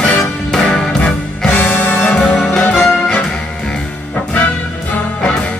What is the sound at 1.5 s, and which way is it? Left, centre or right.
Music, left.